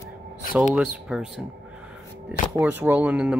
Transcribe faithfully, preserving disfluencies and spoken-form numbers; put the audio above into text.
Soulless person. This horse rolling in the